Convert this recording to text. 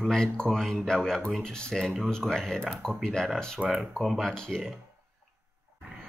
Litecoin that we are going to send. Just go ahead and copy that as well. Come back here.